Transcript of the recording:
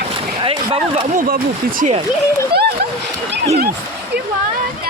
এই বাবু বাবু বাবু, পিছিয়ে আয়।